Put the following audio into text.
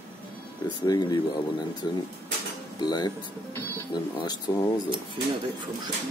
Deswegen, liebe Abonnenten, bleibt mit dem Arsch zu Hause. Finger weg vom Spiel.